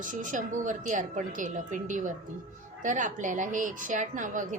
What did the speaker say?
शिवशंभूवरती अर्पण केलं पिंडीवरती, तर आपल्याला हे 108 नावं.